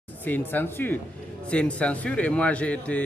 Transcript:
C'est une censure. C'est une censure et moi j'ai été.